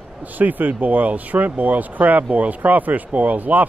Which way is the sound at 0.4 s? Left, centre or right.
Right.